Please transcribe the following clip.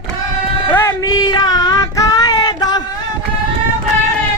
रे मीरा का।